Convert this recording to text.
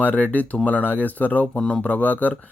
Reddy, Tummala Nageswararao, Ponnam Prabhakar,